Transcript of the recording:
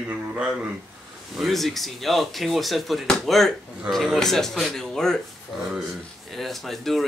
In Rhode Island. Like, music scene, yo, King Orset's putting in work. King Orset's putting in work. Yeah, that's my dude.